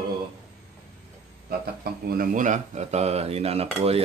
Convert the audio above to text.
Tatakpan ko muna muna at hinanap ko ay.